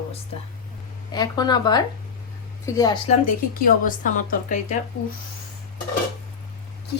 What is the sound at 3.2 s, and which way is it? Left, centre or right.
Speech, left.